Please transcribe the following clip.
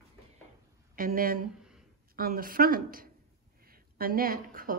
And then on the front, Annette Cook.